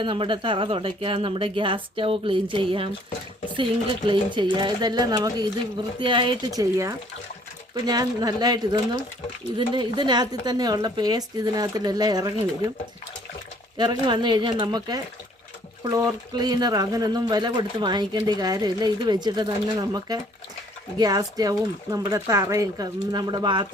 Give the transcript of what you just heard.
നമ്മുടെ തറ തുടയ്ക്കാം, നമ്മുടെ gas stove clean ചെയ്യാം, സിങ്ക് ക്ലീൻ ചെയ്യാം. ഇതെല്ലാം നമുക്ക് ഇത് വൃത്തിയായിട്ട് ചെയ്യാം. ഇപ്പം ഞാൻ നല്ലതായിട്ട് ഇതൊന്നും ഇതിനകത്ത് തന്നെയുള്ള പേസ്റ്റ് ഇതിനകത്തിലെല്ലാം ഇറങ്ങി വരും. ഇറങ്ങി വന്നു കഴിഞ്ഞാൽ നമുക്ക് ഫ്ലോർ ക്ലീനർ അങ്ങനെയൊന്നും വില കൊടുത്ത് വാങ്ങിക്കേണ്ട കാര്യമില്ല. ഇത് വെച്ചിട്ട് തന്നെ നമുക്ക് ഗ്യാസ് സ്റ്റൗവും നമ്മുടെ തറയും നമ്മുടെ.